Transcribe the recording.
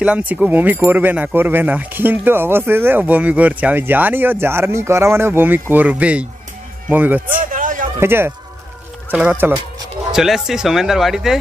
চিকু বমি করবে না করবে না, কিন্তু অবশেষে ও বমি করছে। আমি জানি ও জার্নি করা মানে ও বমি করবেই, বমি করছে। ঠিক আছে চলো ঘর চলো। চলে এসেছি সোমেনদার বাড়িতে।